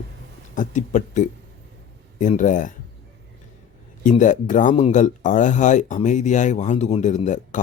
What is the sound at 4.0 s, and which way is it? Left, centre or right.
A man's voice, left.